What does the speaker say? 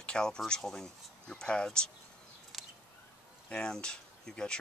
Calipers holding your pads, and you've got your